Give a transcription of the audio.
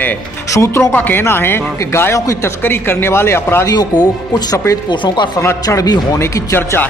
सूत्रों का कहना है कि गायों की तस्करी करने वाले अपराधियों को कुछ सफेद पोशों का संरक्षण भी होने की चर्चा।